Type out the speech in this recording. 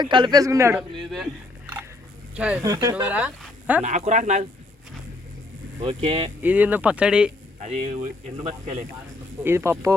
కలిపేసుకున్నాడు. నాకు రాకు నాకు. ఓకే. ఇది ఏందో పచ్చడి. అది ఎండు మర్చిపోలే. ఇది పప్పు.